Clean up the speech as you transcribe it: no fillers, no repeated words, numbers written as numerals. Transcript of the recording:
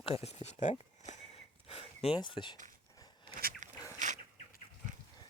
Jesteś, tak? Nie jesteś.